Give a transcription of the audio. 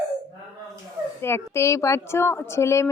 দেখতেই পাচ্ছ ছেলে।